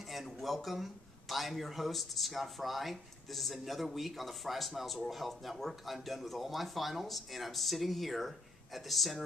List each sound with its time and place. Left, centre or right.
0.1 s speech: centre